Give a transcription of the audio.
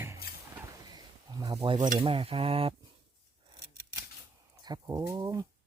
บ่าวบอยบ่ได้มาครับ ครับผม